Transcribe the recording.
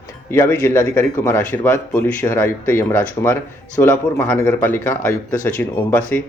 यावेळी जिल्हाधिकारी कुमार आशीर्वाद, पोलीस शहर आयुक्त एम राजकुमार, सोलापूर महानगरपालिका आयुक्त सचिन ओंबासे.